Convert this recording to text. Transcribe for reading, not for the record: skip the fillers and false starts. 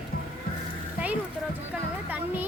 தயிர் ஊற்றுறோம் சிக்கனுக்கு. தண்ணி.